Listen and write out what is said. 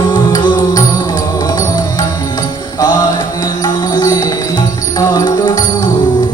কাটেন যে তট।